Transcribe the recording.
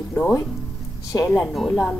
Đối sẽ là nỗi lo.